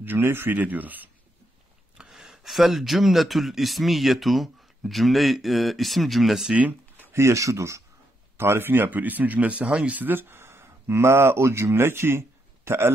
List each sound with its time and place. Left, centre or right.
0.0 s speech: right
2.0 s speech: centre
6.5 s a sound: right
7.1 s speech: right
8.4 s speech: right